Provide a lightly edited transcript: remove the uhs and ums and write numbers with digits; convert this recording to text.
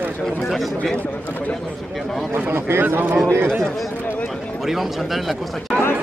Por ahí vamos a andar en la costa.